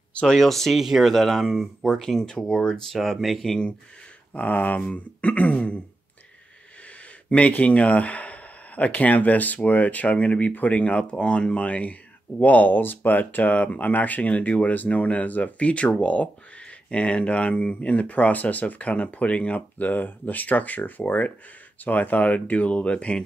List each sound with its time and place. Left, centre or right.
0.1 s a sound: centre
0.4 s speech: centre
0.7 s speech: centre
1.9 s speech: centre
4.3 s speech: left
7.2 s speech: left